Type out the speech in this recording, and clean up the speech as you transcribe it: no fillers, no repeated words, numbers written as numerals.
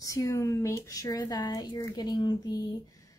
To make sure that you're getting the